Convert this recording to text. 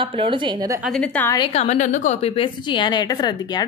Upload ചെയ്യുന്നത്. അതിന് താഴെ കമന്റ് ഒന്ന് കോപ്പി പേസ്റ്റ് ചെയ്യാനായിട്ട് ശ്രദ്ധിക്കുക.